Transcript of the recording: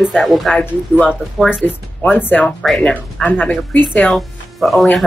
That will guide you throughout the course is on sale right now. I'm having a pre-sale for only